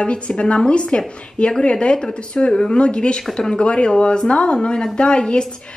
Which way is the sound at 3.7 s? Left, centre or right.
Left.